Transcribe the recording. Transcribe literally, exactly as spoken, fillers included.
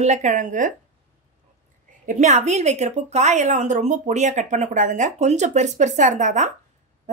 உருளைக்கிழங்கு. எப்பவுமே அவியல் வைக்கிறப்போ காயெல்லாம் வந்து ரொம்ப பொடியாக கட் பண்ணக்கூடாதுங்க. கொஞ்சம் பெருசு பெருசாக இருந்தால் தான்.